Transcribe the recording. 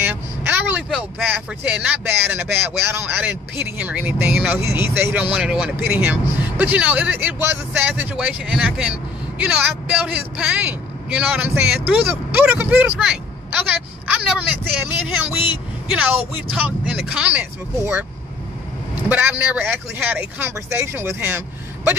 And I really felt bad for Ted. Not bad in a bad way. I didn't pity him or anything. You know, he said he don't want anyone to pity him. But, you know, it was a sad situation, and I can, you know, I felt his pain. You know what I'm saying? Through the computer screen. Okay. I've never met Ted. Me and him, we, you know, we've talked in the comments before, but I've never actually had a conversation with him. But